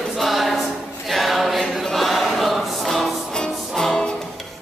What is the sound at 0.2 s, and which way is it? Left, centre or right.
Choir, centre.